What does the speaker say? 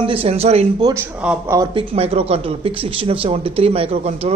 On the sensor input of our PIC microcontroller, PIC16F73 microcontroller.